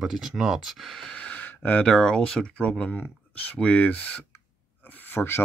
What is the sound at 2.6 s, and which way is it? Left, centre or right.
Speech, left.